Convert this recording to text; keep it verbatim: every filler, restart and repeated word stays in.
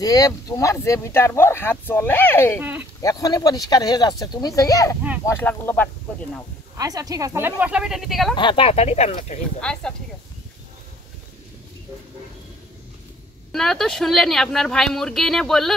যে তোমার যে বিটার বর হাত চলে এখনই পরিষ্কার হয়ে যাচ্ছে। তুমি যাইয়ে মশলাগুলো বাট করে নাও। আচ্ছা ঠিক আছে, তাহলে আমি মশলা বেটে নিতে গেলাম। হ্যাঁ তাড়াতাড়ি রান্নাটা হয়ে যাবে। আচ্ছা ঠিক আছে। আপনারা তো শুনলেনই, আপনার ভাই মুরগি এনে বললো।